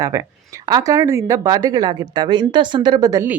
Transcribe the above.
ಆ ಕಾರಣದಿಂದ ಬಾಧೆಗಳಾಗಿರ್ತವೆ. ಇಂಥ ಸಂದರ್ಭದಲ್ಲಿ.